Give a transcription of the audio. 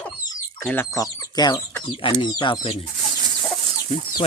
ให้ละกอกแก้วอีกอันหนึ่งเจ้าเป็น หึถ้วย